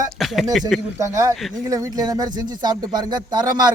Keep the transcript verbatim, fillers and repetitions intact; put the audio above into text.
செம்மையாக செஞ்சு கொடுத்தாங்க. நீங்களும் வீட்டில் இந்த மாதிரி செஞ்சு சாப்பிட்டு பாருங்க, தரமாக.